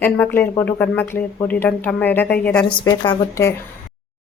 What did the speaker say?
ಹೆಣ್ಮಕ್ಳು ಇರ್ಬೋದು, ಗಂಡು ಮಕ್ಳು ಇರ್ಬೋದು, ಇದನ್ನು ತಮ್ಮ ಎಡಗೈಗೆ ಧರಿಸಬೇಕಾಗುತ್ತೆ.